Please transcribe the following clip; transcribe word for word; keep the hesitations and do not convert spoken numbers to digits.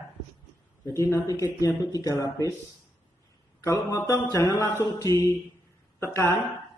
Jadi nanti cake-nya itu tiga lapis. Kalau motong jangan langsung ditekan.